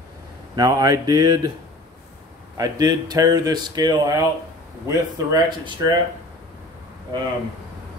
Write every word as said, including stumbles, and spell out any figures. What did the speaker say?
Now I did, I did tear this scale out with the ratchet strap. Um,